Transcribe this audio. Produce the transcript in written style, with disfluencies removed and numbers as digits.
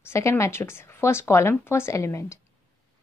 Second matrix, first column, first element.